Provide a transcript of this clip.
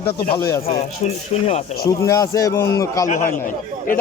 এটা তো ভালোই আছে, শুনে আছে, শুকনো আছে এবং কালো হয় নাই। এটা।